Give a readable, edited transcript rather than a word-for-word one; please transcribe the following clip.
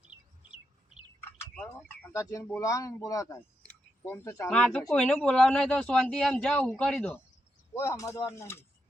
બરોબર, અને તાર જેને બોલાવે ને એને બોલાવતા કોમ તો ચાલુ જ રહેશે. મારે તો કોઈને બોલાવ નહીં તો શાંતિ આમ જાવ હું કરી દો. કોઈ સમજવાનું નહીં.